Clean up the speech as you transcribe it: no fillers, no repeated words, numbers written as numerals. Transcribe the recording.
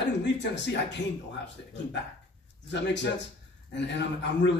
I didn't leave Tennessee. I came to Ohio State. I came back. Does that make sense? And I'm really.